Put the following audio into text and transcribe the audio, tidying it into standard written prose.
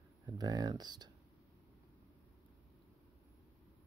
Advanced.